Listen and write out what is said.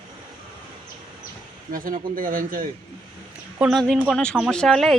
কোনো দিন কোনো সমস্যা হলে।